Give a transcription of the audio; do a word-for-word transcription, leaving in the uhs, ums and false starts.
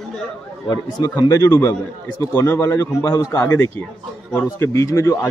और इसमें खंबे जो डूबे हुए हैं, इसमें कॉर्नर वाला जो खंबा है उसका आगे देखिए, और उसके बीच में जो आगे।